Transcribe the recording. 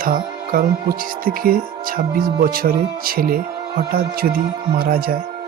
কারণ 25 থেকে 26 বছরের ছেলে হঠাৎ যদি মারা যায়।